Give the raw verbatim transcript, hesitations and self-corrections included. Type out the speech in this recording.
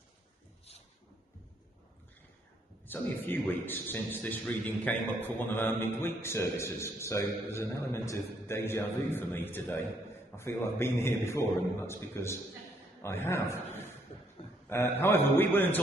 It's only a few weeks since this reading came up for one of our midweek services, so there's an element of deja vu for me today. I feel I've been here before, and that's because I have. Uh, however, we weren't